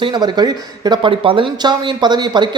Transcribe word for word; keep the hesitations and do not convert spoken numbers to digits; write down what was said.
அவர்கள் எடப்பாடி பழனிசாமியின் பதவியை பறிக்க.